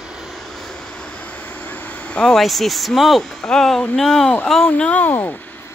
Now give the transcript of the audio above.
Oh, I see smoke. Oh no, oh no.